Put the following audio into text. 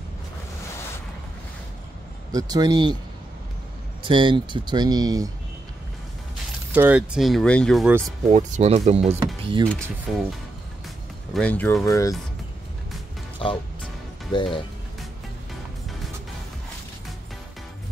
The 2010 to 2013 Range Rover Sport is one of the most beautiful Range Rovers out there.